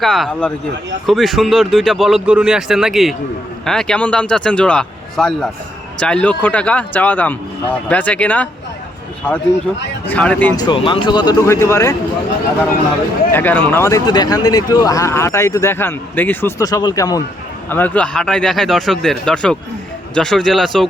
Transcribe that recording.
খুবই সুন্দর দুইটা বলদ গরু নিয়ে আসছেন নাকি? হ্যাঁ, কেমন দাম চাচ্ছেন জোড়া? 4 লাখ। 4 লক্ষ টাকা চাওয়া দাম। বেচা কেনা? 350। 350। মাংস কতটুকু হইতে পারে? 11 মণ হবে। 11 মণ। আমাদের একটু দেখান দিন, একটু হাঁটাই একটু দেখান দেখি সুস্থ সবল কেমন। আমরা একটু হাঁটাই দেখাই দর্শকদের। দর্শক, যশোর জেলা চৌক।